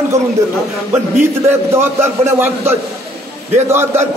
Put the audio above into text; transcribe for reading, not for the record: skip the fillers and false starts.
करून देतो, पण मीच बेजबाबदारपणे वागतोय, बेजबाबदार.